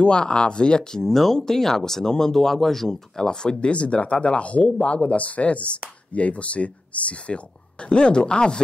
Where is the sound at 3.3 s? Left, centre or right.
Left.